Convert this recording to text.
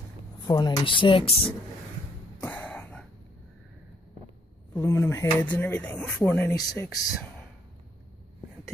496. Aluminum heads and everything. 496.